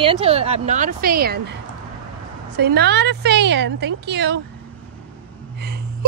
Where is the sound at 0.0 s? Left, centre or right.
Centre.